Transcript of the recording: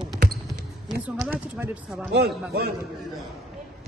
Ensonga lwaki tubadde tusaba.